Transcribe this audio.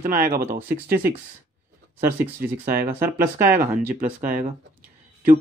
कितना आएगा बताओ? 66 सर, 66 आएगा सर। प्लस का आएगा? हाँ जी प्लस का आएगा। क्यों?